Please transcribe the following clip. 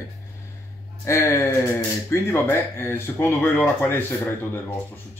Quindi vabbè, secondo voi allora qual è il segreto del vostro successo?